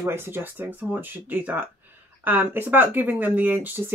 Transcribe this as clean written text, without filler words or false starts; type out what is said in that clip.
Anyway, suggesting someone should do that. It's about giving them the inch to see.